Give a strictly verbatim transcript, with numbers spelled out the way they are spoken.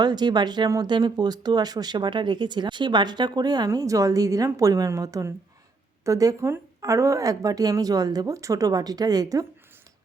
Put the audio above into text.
যে বাটিটার মধ্যে আমি পোস্ত আর সর্ষে বাটা রেখেছিলাম, সেই বাটিটা করে আমি জল দিয়ে দিলাম পরিমাণ মতন। তো দেখুন, আরও এক বাটি আমি জল দেবো, ছোটো বাটিটা যেহেতু।